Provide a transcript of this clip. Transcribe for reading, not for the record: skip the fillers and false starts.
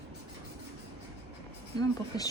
Нам поки що.